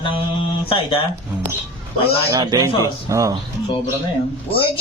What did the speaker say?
Ng side, ha? 500 Ah, 20. pesos. Oo. Sobra na yan.